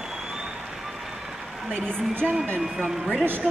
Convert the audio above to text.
Ladies and gentlemen, from British